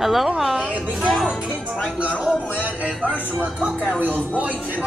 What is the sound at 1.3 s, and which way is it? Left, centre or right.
Speech, right.